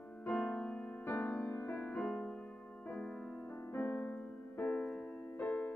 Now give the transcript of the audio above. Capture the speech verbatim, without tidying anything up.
(no speech)